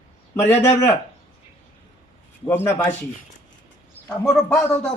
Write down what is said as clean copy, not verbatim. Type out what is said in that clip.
મર્યાદા ર ગોમના ભાષી. આ મોટો ભાવ થતો.